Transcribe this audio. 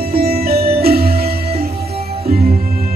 (no speech)